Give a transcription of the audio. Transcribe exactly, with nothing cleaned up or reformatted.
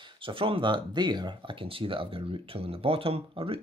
So from that there, I can see that I've got a root two on the bottom, a root